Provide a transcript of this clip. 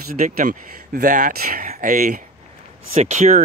Dictum that a secure